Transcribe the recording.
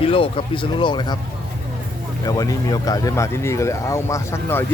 พิโลกครับพิษณุโลกนะครับ แต่วันนี้มีโอกาสได้มาที่นี่ก็เลยเอามาสักหน่อย